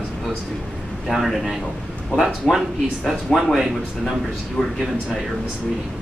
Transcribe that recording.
As opposed to down at an angle. Well, that's one piece, that's one way in which the numbers you were given tonight are misleading.